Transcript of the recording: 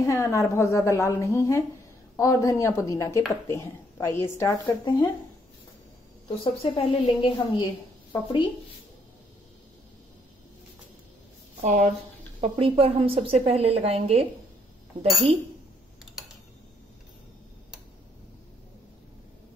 है, अनार बहुत ज़्यादा लाल नहीं है, और धनिया पुदीना के पत्ते हैं। तो आइए स्टार्ट करते हैं। तो सबसे पहले लेंगे हम ये पपड़ी, और पपड़ी पर हम सबसे पहले लगाएंगे दही।